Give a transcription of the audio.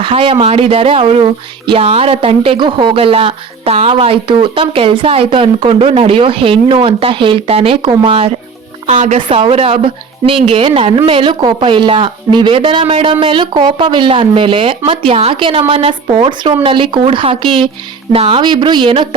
ಸಹಾಯ ಮಾಡಿದರೆ ಅವರು ಯಾರ ತಂಟೆಗೂ ಹೋಗಲ್ಲ, ತಾವಾಯ್ತು ತಮ್ಮ ಕೆಲಸ ಆಯ್ತು ಅನ್ಕೊಂಡು ನಡೆಯೋ ಹೆಣ್ಣು ಅಂತ ಹೇಳ್ತಾನೆ ಕುಮಾರ್. ಆಗ ಸೌರಭ್, ನಿಂಗೆ ನನ್ನ ಮೇಲೂ ಕೋಪ ಇಲ್ಲ, ನಿವೇದನಾ ಮೇಡಮ್ ಮೇಲೂ ಕೋಪವಿಲ್ಲ ಅಂದಮೇಲೆ ಮತ್ ಯಾಕೆ ನಮ್ಮನ್ನ ಸ್ಪೋರ್ಟ್ಸ್ ರೂಮ್ನಲ್ಲಿ ಕೂಡ್ ಹಾಕಿ ನಾವಿಬ್ರು ಏನೋ